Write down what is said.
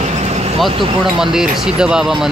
महत्त्वपूर्ण मन्दिर सिद्ध बाबा मन्दिर।